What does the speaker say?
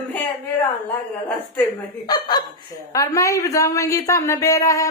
मेरा आन लग रहा रास्ते में। और मैं ही जाऊंगी तो हमने बेरा है।